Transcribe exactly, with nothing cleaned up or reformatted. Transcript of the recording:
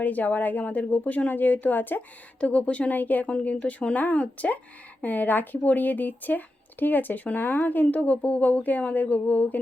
বাড়ি যাওয়ার আগে আমাদের গোপুসোনা যেহেতু আছে, তো গোপুসোনাইকে এখন কিন্তু সোনা হচ্ছে রাখি পরিয়ে দিচ্ছে, ঠিক আছে। সোনা কিন্তু গোপুবাবুকে, আমাদের গোপুবাবুকে।